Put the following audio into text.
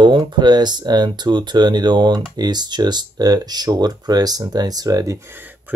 Long press, and to turn it on is just a short press, and then it's ready.